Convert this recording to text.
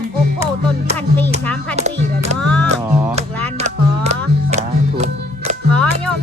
กกโพธิ์ต้นพันปี 3,000 ปีแล้วเนาะ อ๋อ ลูกหลานมาขอ สาธุ ขอโยม